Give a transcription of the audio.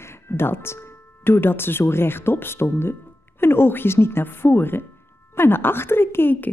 Dat, doordat ze zo rechtop stonden, hun oogjes niet naar voren, maar naar achteren keken.